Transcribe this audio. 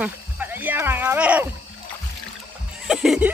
Para allá van a ver.